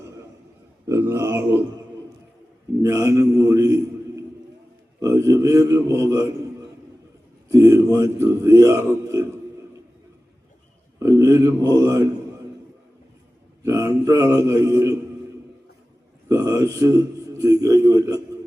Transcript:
എന്ന ആളും ഞാനും കൂടി അജ്മീറിൽ പോകാൻ തീരുമാനിച്ചു. സിയാറത്തിന് അജ്മീറിൽ പോകാൻ രണ്ടാളെ കയ്യിലും കാശ് തികയൂല.